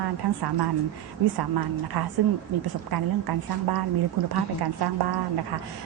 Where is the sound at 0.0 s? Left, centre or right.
Right.